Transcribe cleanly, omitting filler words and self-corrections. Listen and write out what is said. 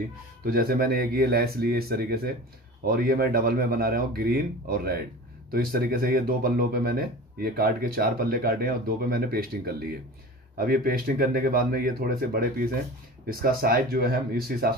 तो जैसे मैंने एक ये लेस ली है इस तरीके से, और ये मैं डबल में बना रहा हूँ ग्रीन और रेड। तो इस तरीके से ये दो पल्लों पे मैंने ये काट के चार पल्ले काटे हैं और दो पे मैंने पेस्टिंग कर ली है। अब ये पेस्टिंग करने के बाद में ये थोड़े से बड़े पीस हैं, इसका साइज जो है हम इस हिसाब।